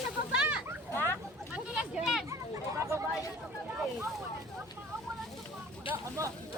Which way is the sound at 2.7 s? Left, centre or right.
Right.